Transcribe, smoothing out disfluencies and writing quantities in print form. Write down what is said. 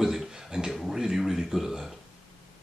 With it and get really, really good at that.